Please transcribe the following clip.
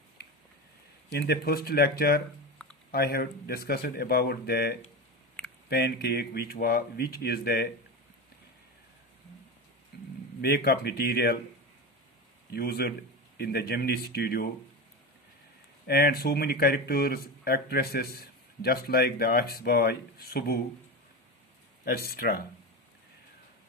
In the first lecture, I have discussed about the pancake, which is the makeup material used in the Gemini studio, and so many characters, actresses, just like the office boy, Subu, etc.